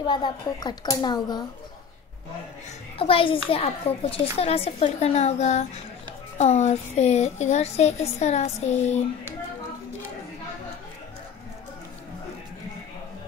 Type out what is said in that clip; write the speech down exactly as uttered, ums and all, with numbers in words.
बाद आपको कट करना होगा। अब गाइस इसे आपको कुछ इस तरह से फोल्ड करना होगा और फिर इधर से इस तरह से।